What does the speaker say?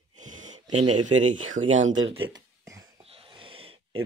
Beni öperek uyandır dedi.